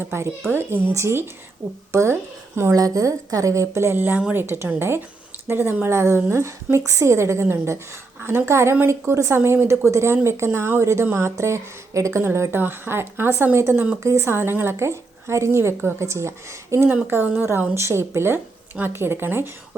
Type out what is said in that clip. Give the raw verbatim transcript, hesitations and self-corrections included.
പരിപ്പ്, ഇഞ്ചി, ഉപ്പ്, മുളക്, കറിവേപ്പില എല്ലാം കൂടി ഇട്ടിട്ടുണ്ട്. എന്നിട്ട് നമ്മളതൊന്ന് മിക്സ് ചെയ്തെടുക്കുന്നുണ്ട്. നമുക്ക് അരമണിക്കൂർ സമയം ഇത് കുതിരാൻ വെക്കുന്ന ആ ഒരു ഇത് മാത്രമേ എടുക്കുന്നുള്ളൂ കേട്ടോ. ആ സമയത്ത് നമുക്ക് ഈ സാധനങ്ങളൊക്കെ അരിഞ്ഞ് വെക്കുകയൊക്കെ ചെയ്യാം. ഇനി നമുക്കതൊന്ന് റൗണ്ട് ഷേപ്പിൽ ആക്കിയെടുക്കണേ.